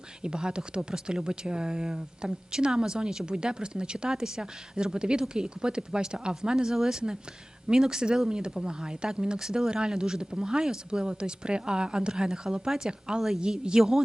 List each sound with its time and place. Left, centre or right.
0.2 s speech: centre